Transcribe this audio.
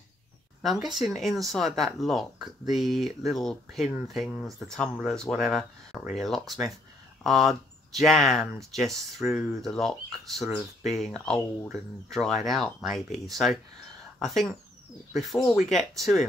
Now I'm guessing inside that lock, the little pin things, the tumblers, whatever, not really a locksmith, are jammed just through the lock sort of being old and dried out maybe. So I think before we get to